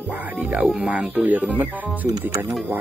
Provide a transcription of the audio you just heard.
Wadidaw, mantul ya teman-teman. Suntikannya.